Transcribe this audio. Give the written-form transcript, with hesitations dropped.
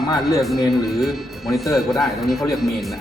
มารถเลือก main หรือมอนิเตอร์ก็ได้ ตรงนี้เขาเรียก main นะ